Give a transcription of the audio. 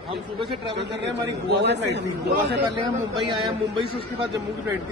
हम सुबह से ट्रैवल कर रहे हैं, हमारी गोवा से फ्लाइट थी। गोवा से पहले हम मुंबई आए हैं, मुंबई से उसके बाद जम्मू की फ्लाइट थी।